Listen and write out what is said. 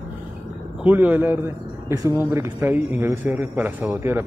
Julio Velarde es un hombre que está ahí en el BCR para sabotear a